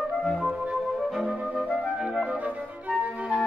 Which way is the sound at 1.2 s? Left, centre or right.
Right.